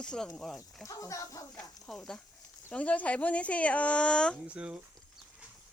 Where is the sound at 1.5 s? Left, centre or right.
Centre.